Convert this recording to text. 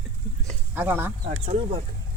ಹಾಕೋಣ. ಸ್ವಲ್ಪ.